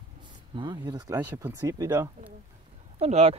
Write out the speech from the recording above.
Na, hier das gleiche Prinzip wieder. Guten Tag.